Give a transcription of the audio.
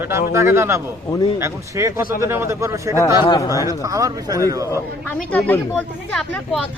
সেটা আমি তাকে জানাবো। এখন সে কতদিনের মধ্যে করবে সেটা তার বিষয়, এটা তো আমার বিষয় না রে বাবা। আমি তো আপনাকে বলতেছি যে আপনার কথা।